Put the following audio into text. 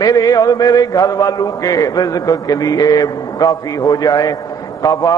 मेरे और मेरे घर वालों के रिज़्क के लिए काफ़ी हो जाए। कफा।